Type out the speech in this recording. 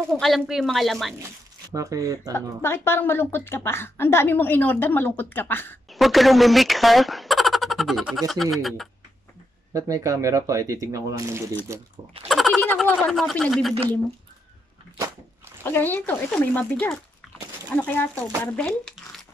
Kung alam ko yung mga laman. Bakit ano? Bakit parang malungkot ka pa? Ang dami mong in-order, malungkot ka pa. Huwag ka nang mimik, ha? Hindi, eh kasi ba't may camera pa? Eh, titignan ko lang yung deliver ko. Hindi nakuha ko ang mga pinagbibili mo. Pag ganyan ito may mabigat. Ano kaya to? Barbell?